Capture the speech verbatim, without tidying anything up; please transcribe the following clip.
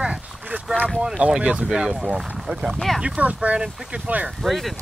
You just grab one. I want to get some video for him. Okay. Yeah. You first, Brandon. Pick your player. Brandon.